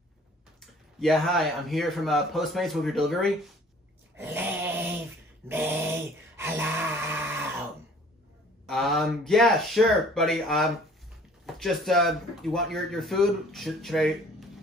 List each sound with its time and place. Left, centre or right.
0.6 s speech: centre
4.2 s dog: centre
5.5 s a sound: centre
8.6 s speech: centre